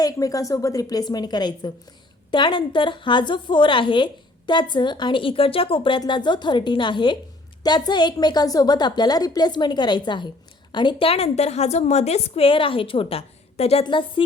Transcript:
एकमेकांसोबत रिप्लेसमेंट करायचं. त्यानंतर हा जो 4 आहे त्याचं आणि इकडच्या कोपऱ्यातला जो 13 आहे त्याचं एकमेकांसोबत आपल्याला रिप्लेसमेंट करायचं आहे. आणि त्यानंतर हा जो मध्ये स्क्वेअर आहे छोटा, त्याच्यातला 6.